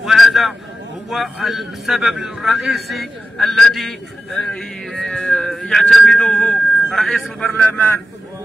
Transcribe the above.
وهذا هو السبب الرئيسي الذي يعتمده رئيس البرلمان.